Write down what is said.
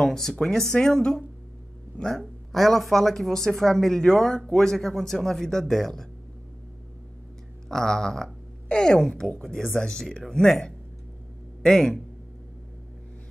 Se conhecendo, né? Aí ela fala que você foi a melhor coisa que aconteceu na vida dela. Ah, é um pouco de exagero, né? Hein?